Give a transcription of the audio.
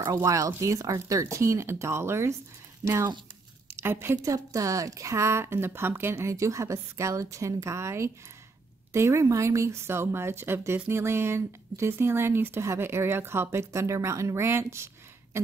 A while. These are $13. Now, I picked up the cat and the pumpkin, and I do have a skeleton guy. They remind me so much of Disneyland. Disneyland used to have an area called Big Thunder Mountain Ranch, and